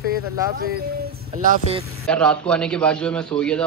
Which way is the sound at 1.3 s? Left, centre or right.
Right.